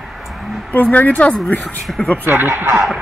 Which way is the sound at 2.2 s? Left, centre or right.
Right.